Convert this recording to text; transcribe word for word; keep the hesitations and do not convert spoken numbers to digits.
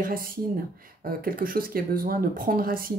Racines, euh, quelque chose qui a besoin de prendre racine.